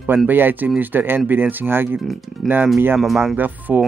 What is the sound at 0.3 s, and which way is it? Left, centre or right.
Speech, right.